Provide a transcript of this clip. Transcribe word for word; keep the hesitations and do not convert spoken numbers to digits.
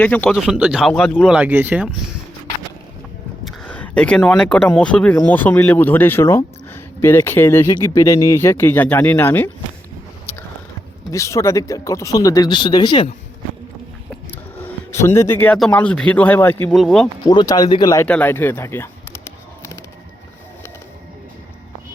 দেখছেন কত সুন্দর ঝাউ গাছগুলো লাগিয়েছে। এখানে অনেক কটা মৌসুমি মৌসুমি লেবু ধরেছিল, পেরে খেয়ে নিয়েছে কি পেরে নিয়েছে কি জানি না আমি। দৃশ্যটা দেখতে কত সুন্দর দৃশ্য দেখেছেন? সন্ধ্যের দিকে এত মানুষ ভিড় হয় বা কি বলবো, পুরো চারিদিকে লাইটটা লাইট হয়ে থাকে।